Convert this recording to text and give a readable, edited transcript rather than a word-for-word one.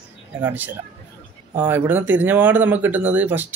ഞാൻ കാണിച്ചു തരാം. ഇവിടുന്ന് തിരിഞ്ഞപാട് നമുക്ക് കിട്ടുന്നത് ഫസ്റ്റ്.